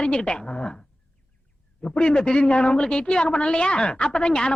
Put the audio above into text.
தெரிஞ்சுக்கிட்டேன். எப்படி இந்த திடீர் ஞானம்? உங்களுக்கு இட்லி வாங்க போனோம் இல்லையா, அப்பதான் ஞானம்.